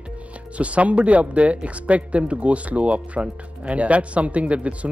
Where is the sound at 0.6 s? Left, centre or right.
Right.